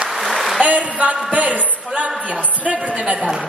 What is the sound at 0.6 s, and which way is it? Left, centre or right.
A woman's voice, right.